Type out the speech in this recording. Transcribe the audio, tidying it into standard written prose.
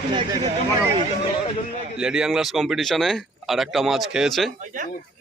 Lady অ্যাংলার্স কম্পিটিশনে আর একটা মাছ খেয়েছে।